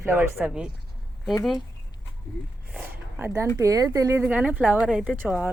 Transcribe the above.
Flowers అవి. ఏది దాని పేరు తెలియదు కానీ ఫ్లవర్ అయితే చాలా.